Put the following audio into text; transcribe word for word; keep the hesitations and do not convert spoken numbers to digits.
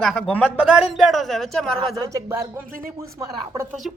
આખા ગોમત બગાડીને બેઠો છે, હવે ચે મારવા જવું? આપણે ચેક બાર ગોમ થઈને બુસ મારા, આપણે તો શું.